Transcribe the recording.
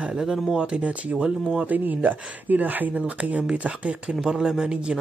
لدى المواطنات والمواطنين إلى حين القيام بتحقيق برلماني.